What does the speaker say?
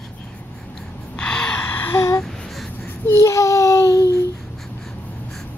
Yay!